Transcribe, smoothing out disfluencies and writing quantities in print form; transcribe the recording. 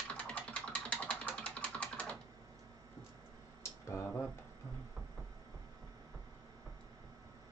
Ba, ba, ba, ba.